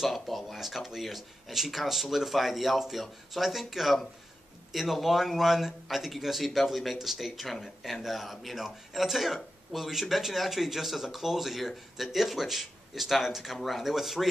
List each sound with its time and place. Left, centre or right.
0.0 s a man's voice: centre